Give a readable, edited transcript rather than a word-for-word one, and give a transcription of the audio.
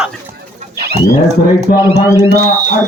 S, right corner ಭಾಗದಿಂದ.